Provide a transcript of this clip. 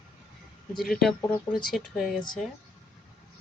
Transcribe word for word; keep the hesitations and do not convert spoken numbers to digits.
জেলিটা পুরোপুরি সেট হয়ে গেছে।